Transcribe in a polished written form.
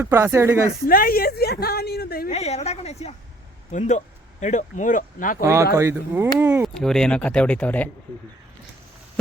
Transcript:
ಪ್ರಾಸ ಹೇಳಿ ಗೈಸ್. 1, 2, 3, 4, 4, 5. ಇವ್ರೇನೋ ಕತೆ ಹೊಡಿತವ್ರೆ.